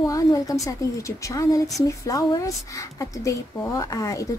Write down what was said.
Everyone! Welcome sa ating YouTube channel. It's me, Flowers. At today po, ito.